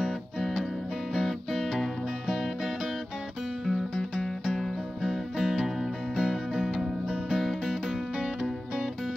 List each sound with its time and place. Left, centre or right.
0.4 s music: centre
4.6 s music: centre
8.2 s music: right